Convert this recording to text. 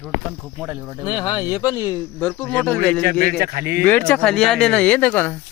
Route पण खूप मोठा. नाही, हा, हे पण भरपूर मोठं झालेलं. बेडच्या खाली. बेडच्या खाली आले ना, हे देखा ना.